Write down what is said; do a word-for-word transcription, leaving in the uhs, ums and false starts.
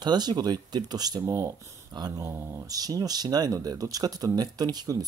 正しいこと言ってるとしても、あの、信用しないので、どっちかっていうとネットに聞くんです。